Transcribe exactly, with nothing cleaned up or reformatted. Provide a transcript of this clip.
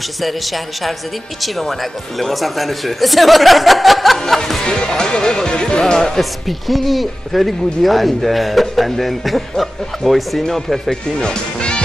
سر شهرش حرف زدیم، هیچی به ما نگفت. لباسم تنشه. Speaking ی خیلی good یانی. And uh, and then voicino perfectino.